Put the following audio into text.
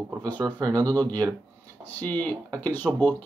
Professor Fernando Nogueira. Se aqueles robôs